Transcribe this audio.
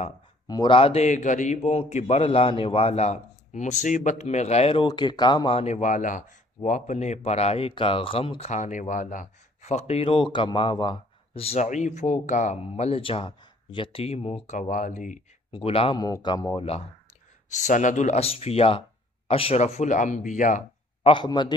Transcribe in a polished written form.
मुरादे गरीबों की बर लाने वाला, मुसीबत में गैरों के काम आने वाला, वो अपने पराए का गम खाने वाला, फ़कीरों का मावा, ज़ईफ़ों का मलजा, यतीमों का वाली, गुलामों का मौला, सनदुल अस्फिया, अशरफुल अंबिया, अहमद।